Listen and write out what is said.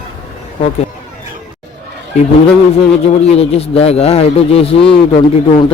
Okay. ఈ పుంజుల విషయానికి వచ్చేప్పటికి ఇది వచ్చేసి దాగా హైట్ వచ్చేసి 22 ఉంటుంది.